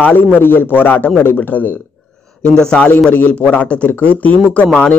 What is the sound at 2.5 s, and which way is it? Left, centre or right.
Speech, centre.